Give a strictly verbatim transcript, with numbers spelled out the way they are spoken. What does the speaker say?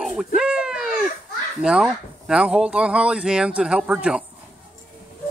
Yay! Now, now hold on Holly's hands and help her jump.